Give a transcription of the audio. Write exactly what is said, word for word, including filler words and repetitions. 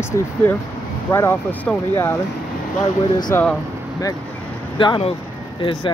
sixty-fifth, right off of Stony Island, right where this uh, McDonald's is at.